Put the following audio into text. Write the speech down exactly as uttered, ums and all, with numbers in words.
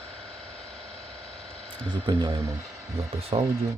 Зупиняємо запис аудіо.